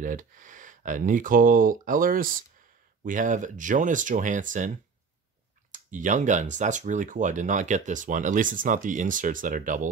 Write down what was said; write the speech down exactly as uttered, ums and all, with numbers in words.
Uh, Nicole Ehlers. We have Jonas Johansson. Young Guns. That's really cool. I did not get this one. At least it's not the inserts that are double.